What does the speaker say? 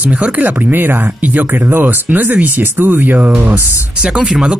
Mejor que la primera, y Joker 2 no es de DC Studios. Se ha confirmado.